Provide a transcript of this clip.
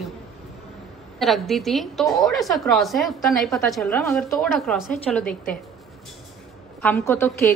रख दी थी, थोड़ा सा क्रॉस है, उतना नहीं पता चल रहा मगर थोड़ा क्रॉस है। चलो देखते हैं। हमको तो केक।